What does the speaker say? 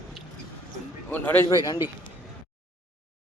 હું નરેશભાઈ દાંડી.